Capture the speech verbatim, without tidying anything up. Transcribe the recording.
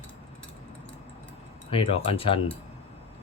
ให้ดอกอัญชัน